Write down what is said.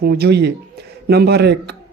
જોઈએ. નંબર 1.